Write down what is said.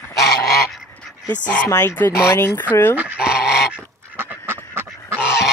This is my good morning crew.